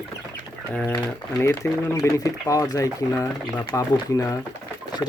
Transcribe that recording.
মানে এর থেকে কোনো বেনিফিট পাওয়া যায় কি না বা পাবো কি না সেটা।